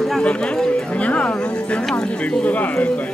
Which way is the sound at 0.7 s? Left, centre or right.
Left.